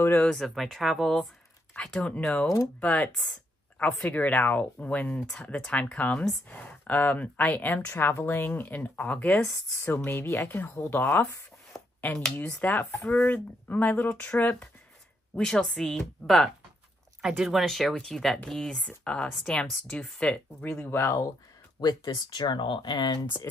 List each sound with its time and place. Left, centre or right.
0.0 s speech: left
0.3 s speech: centre
2.4 s speech: left
2.8 s speech: centre
12.0 s speech: centre
15.3 s speech: centre
17.2 s speech: centre
20.9 s speech: left
21.7 s speech: left